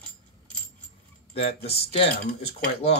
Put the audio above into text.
that the stem is quite long.